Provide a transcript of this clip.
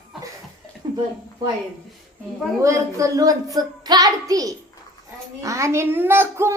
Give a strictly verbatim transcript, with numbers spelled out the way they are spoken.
बर पायल वरच लोणचं काढते आणि नको.